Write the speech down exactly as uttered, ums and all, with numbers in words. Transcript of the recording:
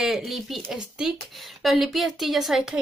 Lippie Stick. Los Lippie Stick ya sabéis que